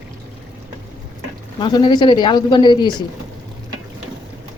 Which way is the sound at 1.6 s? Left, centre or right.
Centre.